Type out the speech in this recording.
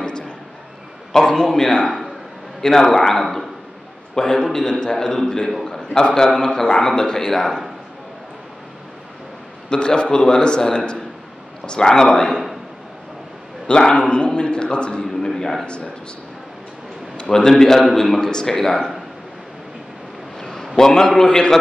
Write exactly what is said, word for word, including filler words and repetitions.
Tahay qof mu'mina ah inaad lacnado waxay u dhigantaa aduu dilay oo kale. Afkaada marka lacnada ka ilaali. Dadka afkooda waa la sahlantahay, was lacnadaaya. Lacnu lmu'min ka qatlihi, yuu nabiga calayhi isalaatu wasalaam. Waa dembi aada u weyn, marka iska ilaali. Waman ruuxii.